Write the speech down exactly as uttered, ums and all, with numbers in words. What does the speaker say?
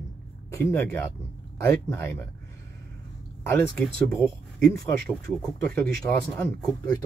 Kindergärten, Altenheime. Alles geht zu Bruch. Infrastruktur. Guckt euch da die Straßen an. Guckt euch